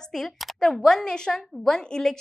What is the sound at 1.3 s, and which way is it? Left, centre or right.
Speech, centre.